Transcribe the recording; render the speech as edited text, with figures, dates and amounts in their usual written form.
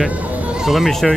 So let me show